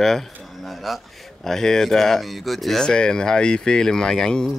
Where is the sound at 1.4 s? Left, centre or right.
Centre.